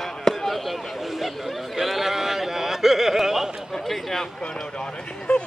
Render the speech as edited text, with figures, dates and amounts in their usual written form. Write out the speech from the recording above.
Okay, now, Kono daughter.